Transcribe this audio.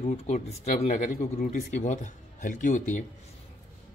Root को disturb ना करें, क्योंकि रूट इसकी बहुत हल्की होती है।